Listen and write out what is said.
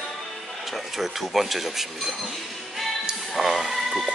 자, 저의 두 번째 접시입니다. 아, 그.